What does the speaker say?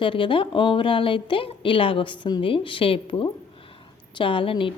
కదా, ఓవరాల్ అయితే ఇలాగొస్తుంది షేపు, చాలా నీట్.